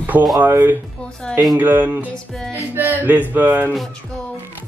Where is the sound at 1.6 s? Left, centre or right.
Right.